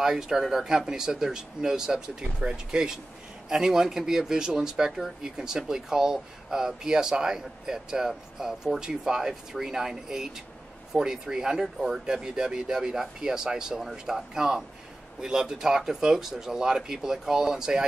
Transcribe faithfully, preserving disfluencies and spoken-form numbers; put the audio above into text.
who started our company, said there's no substitute for education. Anyone can be a visual inspector. You can simply call uh, P S I at uh, uh, four two five, three nine eight, four three hundred or w w w dot p s i cylinders dot com. We love to talk to folks. There's a lot of people that call and say, I